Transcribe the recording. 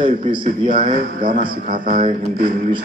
UPSC दिया है, गाना सिखाता है, हिंदी, इंग्लिश।